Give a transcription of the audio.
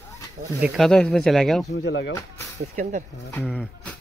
दिखा तो इसमें चला गया, इसमें चला गया इसके अंदर।